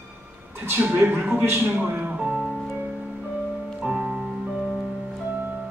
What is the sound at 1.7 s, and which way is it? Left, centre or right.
Music, right.